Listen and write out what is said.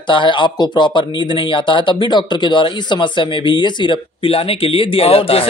है, आपको प्रॉपर नींद नहीं आता है, तब भी डॉक्टर के द्वारा इस समस्या में भी ये सिरप पिलाने के लिए दिया जाता है।